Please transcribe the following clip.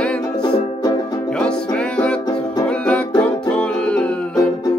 Jag svär att hålla kontrollen.